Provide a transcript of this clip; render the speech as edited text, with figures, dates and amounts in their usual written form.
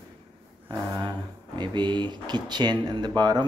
Maybe kitchen on the bottom.